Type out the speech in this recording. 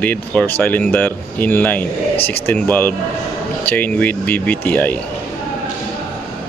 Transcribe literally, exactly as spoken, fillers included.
Red four cylinder inline sixteen valve chain with V V T I.